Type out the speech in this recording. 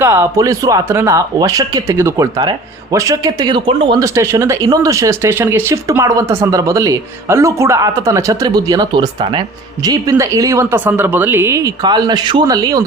ಪೊಲೀಸರು ಆತನನ್ನ ವಶಕ್ಕೆ ತೆಗೆದುಕೊಳ್ತಾರೆ. ವಶಕ್ಕೆ ತೆಗೆದುಕೊಂಡು ಒಂದು ಸ್ಟೇಷನ್ ಇನ್ನೊಂದು ಸ್ಟೇಷನ್ಗೆ ಶಿಫ್ಟ್ ಮಾಡುವಂಥ ಸಂದರ್ಭದಲ್ಲಿ ಅಲ್ಲೂ ಕೂಡ ಆತ ತನ್ನ ಛತ್ರಿ ಬುದ್ಧಿಯನ್ನು ತೋರಿಸ್ತಾನೆ. ಜೀಪಿಂದ ಇಳಿಯುವಂಥ ಸಂದರ್ಭದಲ್ಲಿ ಈ ಕಾಲಿನ ಶೂನಲ್ಲಿ ಒಂದು